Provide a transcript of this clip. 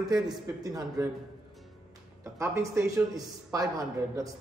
Printhead is 1500. The cupping station is 500. That's